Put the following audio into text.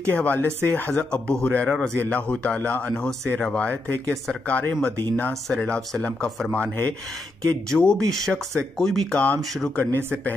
के हवाले से हज़रत अबू हुरैरा रज़ी अल्लाह ताला अन्हु से रवायत है कि सरकार मदीना सल्लल्लाहु अलैहि वसल्लम का फरमान है कि जो भी शख्स कोई भी काम शुरू करने से पहले।